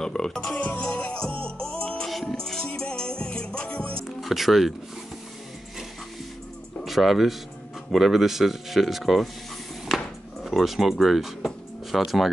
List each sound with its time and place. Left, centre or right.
0.0 s music: centre
0.6 s music: centre
4.2 s music: centre
6.8 s speech: centre
9.8 s music: centre